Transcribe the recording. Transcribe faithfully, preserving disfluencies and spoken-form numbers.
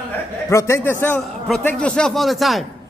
Protect yourself, protect yourself all the time.